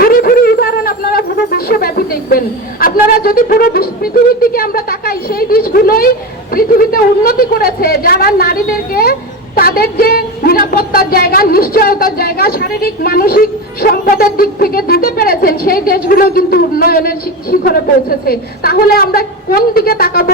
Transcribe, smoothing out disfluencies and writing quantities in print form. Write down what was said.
ভুরি ভুরি উদাহরণ আপনারা পুরো বিশ্বব্যাপী দেখবেন। আপনারা যদি পুরো পৃথিবীর দিকে আমরা তাকাই, সেই দেশগুলোই পৃথিবীতে উন্নতি করেছে যারা নারীদেরকে তাদের যে নিরাপত্তার জায়গা, নিশ্চয়তার জায়গা, শারীরিক মানসিক সম্পদের দিক থেকে দিতে পেরেছেন, সেই দেশগুলো কিন্তু উন্নয়নের শিখরে পৌঁছেছে। তাহলে আমরা কোন দিকে তাকাবো?